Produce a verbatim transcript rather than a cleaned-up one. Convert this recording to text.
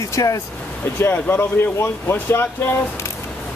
Chaz. Hey, Chaz, right over here, one one shot, Chaz.